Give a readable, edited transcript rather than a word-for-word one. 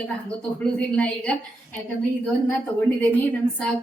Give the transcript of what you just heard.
ಹಂಗ ತಗೊಳ್ಳೋದಿಲ್ಲ ಈಗ, ಯಾಕಂದ್ರೆ ಇದನ್ನ ತಗೊಂಡಿದ್ದೇನೆ, ನನ್ ಸಾಕು.